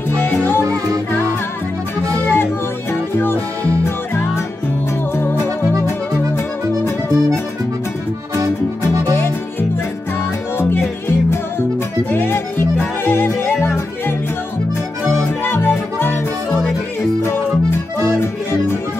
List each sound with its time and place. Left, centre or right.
0.4 s music: left
2.3 s music: left
5.1 s music: left
5.9 s accordion: left
9.1 s music: left
15.4 s music: left
17.2 s music: left